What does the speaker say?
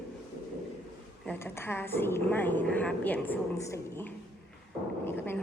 เดี๋ยวจะทาสีใหม่นะคะ เปลี่ยนโซนสี นี่ก็เป็น